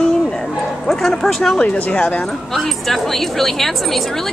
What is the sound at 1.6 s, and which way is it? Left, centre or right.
Speech, centre.